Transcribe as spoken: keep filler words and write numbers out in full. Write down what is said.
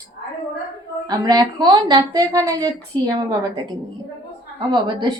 আমরা এখন ডাক্তারখানায় যাচ্ছি আমার বাবাটাকে নিয়ে। আমার বাবা তো।